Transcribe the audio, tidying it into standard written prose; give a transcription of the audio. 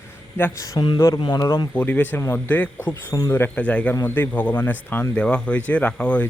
যাক, সুন্দর মনোরম পরিবেশের মধ্যে খুব সুন্দর একটা জায়গার মধ্যেই ভগবানের স্থান দেওয়া হয়েছে, রাখা হয়েছে।